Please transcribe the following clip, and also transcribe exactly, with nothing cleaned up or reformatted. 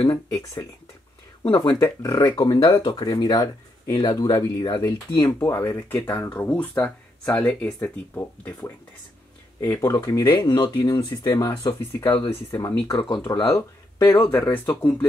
Excelente. Una fuente recomendada, tocaría mirar en la durabilidad del tiempo, a ver qué tan robusta sale este tipo de fuentes. Eh, por lo que miré, no tiene un sistema sofisticado de sistema microcontrolado, pero de resto cumple.